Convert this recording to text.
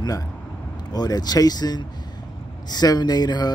Not. Or they're chasing, serenading her.